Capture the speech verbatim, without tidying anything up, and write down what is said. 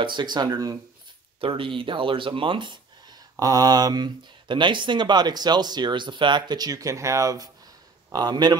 six hundred thirty dollars a month. Um, the nice thing about Excelsior is the fact that you can have uh, minimum.